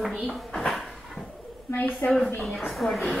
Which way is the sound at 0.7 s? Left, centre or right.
Centre.